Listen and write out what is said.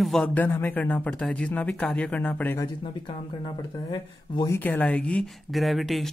Work done हमें करना पड़ता है, जितना भी कार्य करना पड़ेगा, जितना भी काम करना पड़ता है, वही कहलाएगी ग्रेविटेशनल।